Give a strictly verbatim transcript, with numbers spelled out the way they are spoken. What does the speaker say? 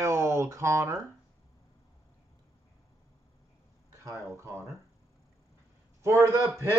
Kyle Connor. Kyle Connor. For the